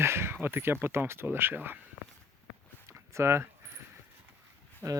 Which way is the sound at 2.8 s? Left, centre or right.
Right.